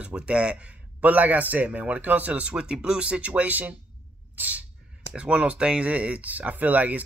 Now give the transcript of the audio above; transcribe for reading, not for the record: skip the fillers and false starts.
With that. But like I said, man, when it comes to the Swifty Blue situation, it's one of those things. I feel like it's